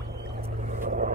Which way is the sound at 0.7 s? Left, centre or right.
Right.